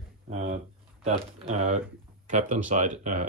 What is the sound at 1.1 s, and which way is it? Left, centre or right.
Speech, right.